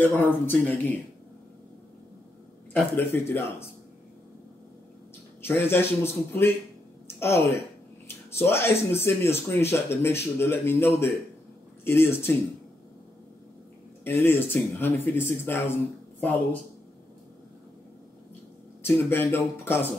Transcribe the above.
Never heard from Tina again after that $50. Transaction was complete, all that. So I asked him to send me a screenshot to make sure to let me know that it is Tina. And it is Tina. 156,000 followers. Tina Bandoh Picasso.